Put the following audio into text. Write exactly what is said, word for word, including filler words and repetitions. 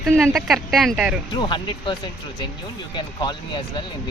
చెప్తుందంతా కరెక్టే అంటారు. True, hundred percent true, genuine. You can call me as well. నేను.